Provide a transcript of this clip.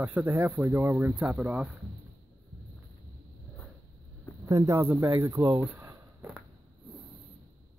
Shut the halfway door. We're going to top it off. 10,000 bags of clothes.